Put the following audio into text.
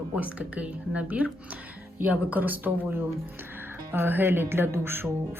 Ось такий набір. Я використовую гелі для душу.